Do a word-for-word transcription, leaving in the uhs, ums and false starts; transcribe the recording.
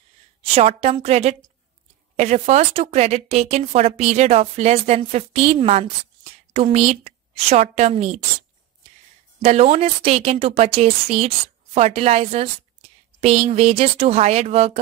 Short-term credit. It refers to credit taken for a period of less than fifteen months to meet short-term needs. The loan is taken to purchase seeds, fertilizers, paying wages to hired workers.